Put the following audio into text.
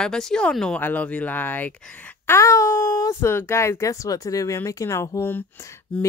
But you all know I love you like ow. So guys, guess what? Today we are making our home.